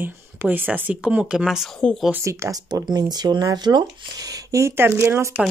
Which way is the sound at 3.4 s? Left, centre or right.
Right.